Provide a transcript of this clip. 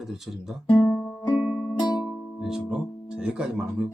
쳐줍니다. 이런 식으로. 자, 여기까지만.